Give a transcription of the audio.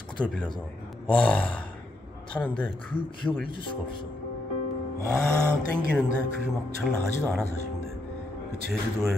스쿠터를 빌려서 와 타는데 그 기억을 잊을 수가 없어. 와 땡기는데 그게 막 잘 나가지도 않아 사실. 근데 그 제주도의.